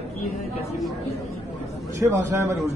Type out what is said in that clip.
की है कैसे? 6 भाषाएं हमारी।